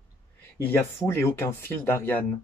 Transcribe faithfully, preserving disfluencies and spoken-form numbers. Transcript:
Il y a foule et aucun fil d'Ariane.